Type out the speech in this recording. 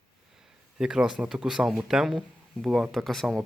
Якраз на таку саму тему була така сама.